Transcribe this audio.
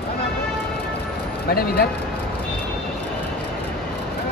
Madam इधर।